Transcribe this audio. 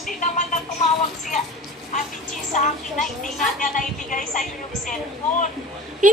Hindi naman na tumawag si Ate Chi sa akin na hindi nga niya naibigay sa'yo yung cellphone.